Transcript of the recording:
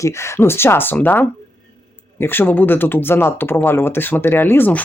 Ну, з часом, да? Якщо ви будете тут занадто провалюватись в матеріалізм, в